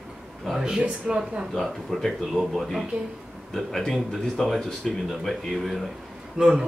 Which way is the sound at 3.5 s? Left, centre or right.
Centre.